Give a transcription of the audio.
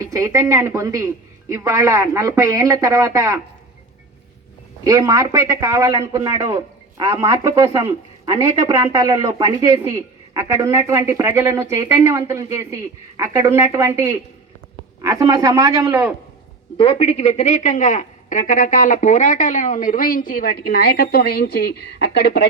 చైతన్యాన్ని పొంది ఇవాళ 40 ఏళ్ల తర్వాత ఏ మార్పు అయితే కావాలనుకున్నాడో ఆ మార్పు కోసం అనేక ప్రాంతాలలో పనిచేసి అక్కడ ఉన్నటువంటి ప్రజలను చైతన్యవంతులను చేసి అక్కడ ఉన్నటువంటి అసమ సమాజంలో దోపిడీకి వ్యతిరేకంగా రకరకాల పోరాటాలను నిర్వహించి వాటికి నాయకత్వం వహించి అక్కడి ప్రజ.